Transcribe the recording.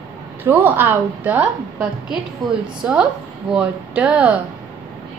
Throw out the bucketfuls of water.